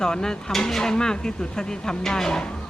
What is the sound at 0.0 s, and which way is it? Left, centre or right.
Speech, centre.